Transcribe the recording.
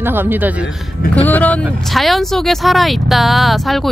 지나갑니다 지금. 그런 자연 속에 살아있다, 살고.